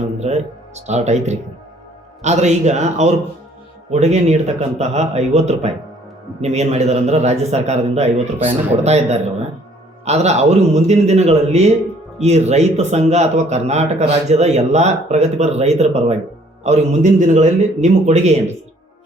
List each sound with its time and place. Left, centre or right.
0.2 s speech: right